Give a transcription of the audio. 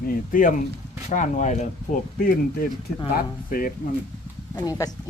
นี่เตรียมก้านไว้แล้วพวกตีนที่ตัดเศษมัน อันนี้ก็